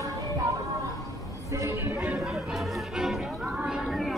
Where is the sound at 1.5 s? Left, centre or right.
Right.